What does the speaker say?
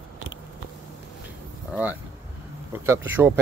Alright, hooked up the shore